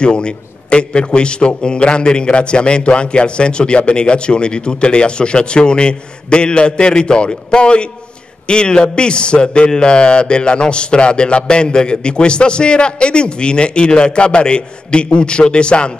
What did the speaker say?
E per questo un grande ringraziamento anche al senso di abnegazione di tutte le associazioni del territorio. Poi il bis della band di questa sera ed infine il cabaret di Uccio De Santi.